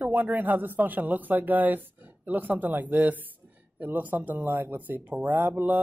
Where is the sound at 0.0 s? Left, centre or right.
Right.